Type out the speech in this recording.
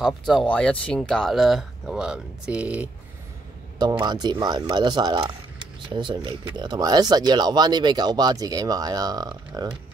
盒就話1000格啦，咁啊唔知動漫節賣唔賣得晒啦，相信未必嘅。同埋一實要留翻啲俾九巴自己買啦，係咯。